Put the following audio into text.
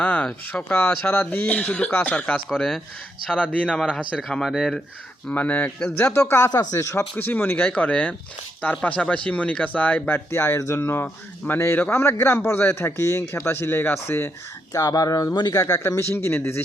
হ্যাঁ, সকাল সারাদিন শুধু কাজ আর কাজ করে। সারাদিন আমার হাঁসের খামারের মানে যত কাজ আছে সব কিছুই মনিকাই করে। তার পাশাপাশি মনিকা চায় বাড়তি আয়ের জন্য, মানে এরকম আমরা গ্রাম পর্যায়ে থাকি, খেতা সিলাই আছে। আবার মনিকাকে একটা মেশিন কিনে দিয়েছি।